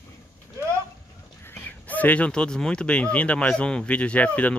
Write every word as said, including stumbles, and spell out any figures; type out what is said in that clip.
Sejam todos muito bem-vindos a mais um vídeo Jeff Vida no